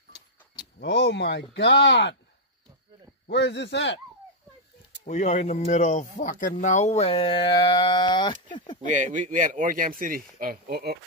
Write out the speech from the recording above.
Oh my God. Where is this at? We are in the middle of fucking nowhere. We at Orgam City.